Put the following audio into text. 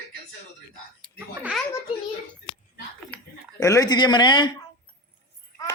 ಎಲ್ಲೋಯ್ತಿದ್ಯಾ ಮನೆ?